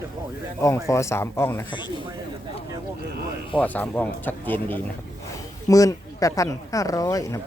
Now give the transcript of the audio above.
อ่องคอสามอ่องนะครับ ข้อสามอ่องชัดเจนดีนะครับ18,500นะครับ